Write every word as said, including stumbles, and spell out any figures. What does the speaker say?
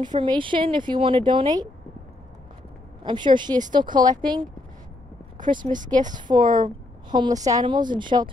Information if you want to donate. I'm sure she is still collecting Christmas gifts for homeless animals and shelters.